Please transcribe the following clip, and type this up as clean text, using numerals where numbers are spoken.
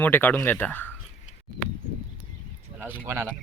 मोठे काढून घेता. चला, अजून कोणाला?